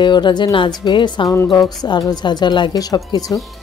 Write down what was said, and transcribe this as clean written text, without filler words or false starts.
ওরা যে নাচবে, সাউন্ড বক্স আরও যা যা লাগে সব কিছু।